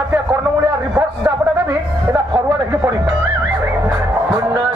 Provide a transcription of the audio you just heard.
କର୍ଣ୍ଣମୂଳିଆ reverse ଜାପଟା ଦେବି, ଏଟା forward ହେଇକି ପଡ଼ିବ।